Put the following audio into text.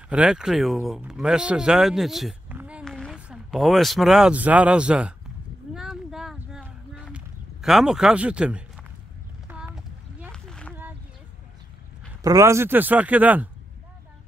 Rekli u mesnoj zajednici. Ne, nisam. Ovo je smrad, zaraza. Znam, da, znam. Kamo, kažite mi? Pa, jeste smrad, jeste. Prolazite svaki dan? Da.